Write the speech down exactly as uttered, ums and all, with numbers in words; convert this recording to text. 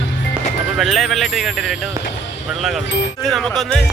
അപ്പൊ വെള്ള വെള്ളയിട്ട് കണ്ടില്ലേ, രണ്ട് വെള്ളകൾ. ഇത് നമുക്കൊന്ന്.